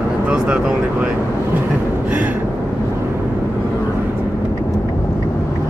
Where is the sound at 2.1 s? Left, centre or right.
Centre.